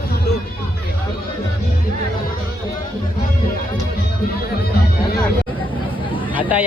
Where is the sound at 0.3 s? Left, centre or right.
Left.